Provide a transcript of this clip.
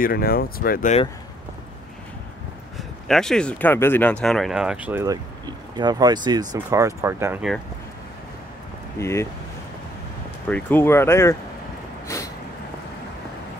It or no, it's right there. It actually is kind of busy downtown right now, actually. Like, you can probably see some cars parked down here. Yeah. Pretty cool right there.